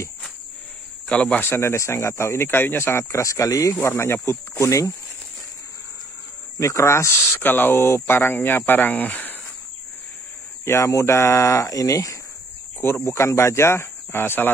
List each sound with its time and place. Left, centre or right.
1.0 s a man's voice: centre
1.4 s speech: left
3.8 s speech: left
6.6 s speech: left
7.4 s speech: left
10.6 s speech: left
13.0 s speech: left